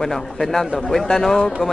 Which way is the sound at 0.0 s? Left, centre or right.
Centre.